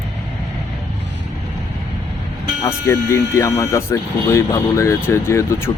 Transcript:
আজকের দিনটি আমার কাছে খুবই ভালো লেগেছে, যেহেতু।